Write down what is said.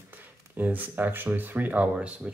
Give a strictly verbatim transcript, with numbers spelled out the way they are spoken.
is actually three hours, which